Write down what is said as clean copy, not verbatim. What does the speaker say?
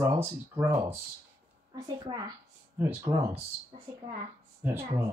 Grass, it's grass. I said grass. No, it's grass. I said grass. No, it's grass.